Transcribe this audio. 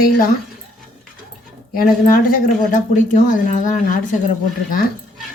செய்யலாம். எனக்கு நாட்டு சர்க்கரை போட்டால் பிடிக்கும், அதனால தான் நான் நாட்டு சர்க்கரை போட்டிருக்கேன்.